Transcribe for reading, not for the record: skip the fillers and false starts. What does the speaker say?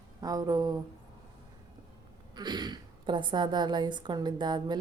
ಅವರು ಪ್ರಸಾದ ಎಲ್ಲ ಇಸ್ಕೊಂಡಿದ್ದಾದಮೇಲೆ.